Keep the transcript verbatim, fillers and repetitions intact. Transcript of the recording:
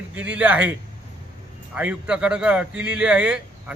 दिलेली आहे, आयुक्ताकडे केलेली आहे. आणि.